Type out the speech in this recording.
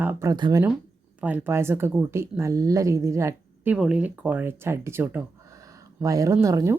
പ്രഥമനും പാൽപ്പായസമൊക്കെ കൂട്ടി നല്ല രീതിയിൽ അടിപൊളിയിൽ കുഴച്ചടിച്ചു കേട്ടോ. വയറും നിറഞ്ഞു.